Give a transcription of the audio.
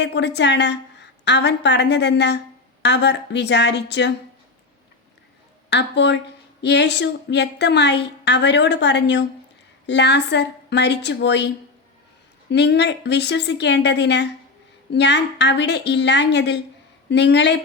കുറിച്ചാണ് അവൻ പറഞ്ഞതെന്ന് അവർ വിചാരിച്ചു. അപ്പോൾ യേശു വ്യക്തമായി അവരോട് പറഞ്ഞു, ലാസർ മരിച്ചുപോയി. നിങ്ങൾ വിശ്വസിക്കേണ്ടതിന് ഞാൻ അവിടെ ഇല്ലാഞ്ഞതിൽ നിങ്ങളെ.